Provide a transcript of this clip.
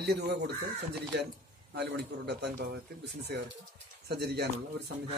വലിയ തുക കൊടുത്ത് സഞ്ചരിക്കാൻ 4 മണിക്കൂർ കൊണ്ട് എത്താൻ പാകത്തിൽ ബിസിനസ്സുകാർക്ക് സഞ്ചരിക്കാനുള്ള ഒരു സംവിധാനം.